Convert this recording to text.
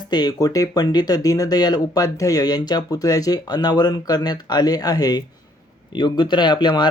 हस्ते कोठे पंडित दीनदयाल उपाध्याय यांच्या पुतळ्याचे अनावरण करण्यात आले आहे? योग्य उत्तर आहे आपल्या.